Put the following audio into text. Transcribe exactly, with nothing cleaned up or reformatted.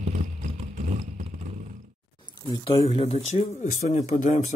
Вітаю глядачів. Сьогодні подивимося.